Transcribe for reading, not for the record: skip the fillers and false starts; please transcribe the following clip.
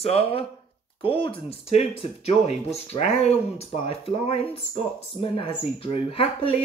Sir. Gordon's toot of joy was drowned by Flying Scotsman as he drew happily